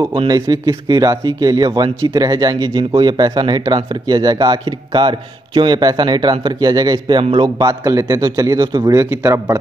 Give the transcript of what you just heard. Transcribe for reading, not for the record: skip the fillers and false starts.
19वीं किस्त की राशि के लिए वंचित रह जाएंगी, जिनको ये पैसा नहीं ट्रांसफ़र किया जाएगा। आखिरकार क्यों ये पैसा नहीं ट्रांसफ़र किया जाएगा, इस पर हम लोग बात कर लेते हैं। तो चलिए दोस्तों वीडियो की तरफ बढ़ते।